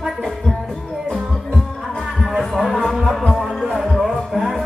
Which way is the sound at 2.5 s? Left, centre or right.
Centre.